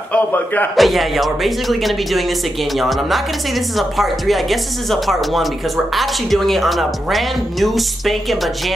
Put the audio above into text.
Oh my god. But yeah, y'all, we're basically gonna be doing this again, y'all. And I'm not gonna say this is a part 3. I guess this is a part 1 because we're actually doing it on a brand new spanking